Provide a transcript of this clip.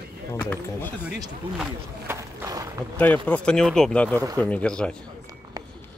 Ну, дай, Вот эту режьте, ту не режьте. Вот да, я просто неудобно одной рукой мне держать.